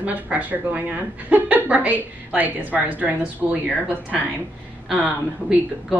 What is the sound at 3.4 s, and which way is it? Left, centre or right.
Speech, centre.